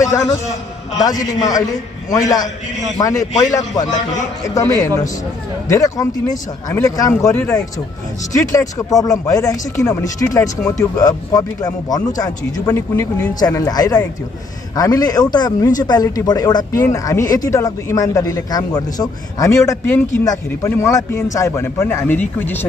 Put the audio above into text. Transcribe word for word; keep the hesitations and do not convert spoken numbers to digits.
जानुहोस् दार्जिलिङमा अहिले महिला माने पहिलाको भन्दाखेरि एकदमै हेर्नुहोस् धेरै कम्ती नै छ। हामीले काम गरिरहेको छौँ। स्ट्रिट लाइट्सको प्रब्लम भइरहेको छ, किनभने स्ट्रिट लाइट्सको म त्यो पब्लिकलाई म भन्नु चाहन्छु, हिजो पनि कुनै कुनै न्युज च्यानलले आइरहेको थियो, हामीले एउटा म्युनिसिपालिटीबाट एउटा पेन, हामी यति डरलाग्दो इमान्दारीले काम गर्दैछौँ, हामी एउटा पेन किन्दाखेरि पनि मलाई पेन चाहियो भने पनि हामी रिक्विजिसन।